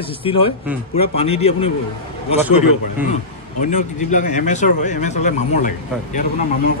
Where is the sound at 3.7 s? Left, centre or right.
Left.